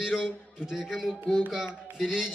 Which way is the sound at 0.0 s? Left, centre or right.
Centre.